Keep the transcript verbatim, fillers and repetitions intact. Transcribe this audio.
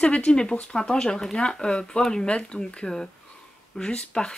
C'est petit, mais pour ce printemps, j'aimerais bien euh, pouvoir lui mettre, donc euh, juste parfait.